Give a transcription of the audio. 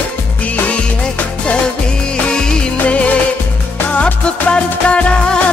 दी है कवि ने। आप पर।